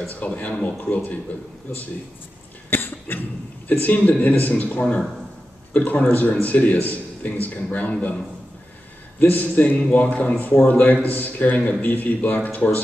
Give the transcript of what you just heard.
It's called Animal Cruelty, but you'll see. It seemed an innocent corner, but corners are insidious. Things can round them. This thing walked on four legs, carrying a beefy black torso.